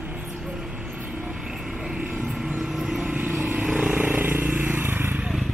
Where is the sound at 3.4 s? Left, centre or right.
Right.